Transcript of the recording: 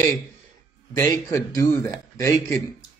They could do that. They could.